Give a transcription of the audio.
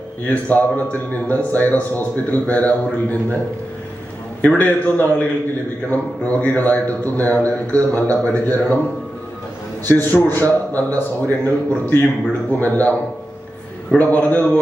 ഈ സ്ഥാപനത്തിൽ നിന്ന്, സൈറസ് ഹോസ്പിറ്റൽ പേരാവൂരിൽ നിന്ന് ഇവിടെ എത്തുന്ന ആളുകൾക്ക് ലഭിക്കണം. രോഗികളായിട്ട് എത്തുന്ന ആളുകൾക്ക് നല്ല പരിചരണം, ശുശ്രൂഷ, നല്ല സൗകര്യങ്ങൾ, വൃത്തിയും വെടുപ്പുമെല്ലാം ഇവിടെ പറഞ്ഞതുപോലെ.